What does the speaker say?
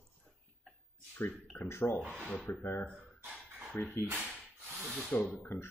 Pre-control or prepare, preheat. We'll just go with control.